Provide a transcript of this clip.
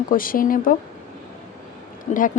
কষিয়ে নেব। ঢাকনা।